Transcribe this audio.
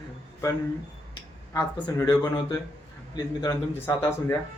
पण आजपासून व्हिडिओ बनवतोय. प्लीज मित्रांनो, तुमची साथ असून द्या.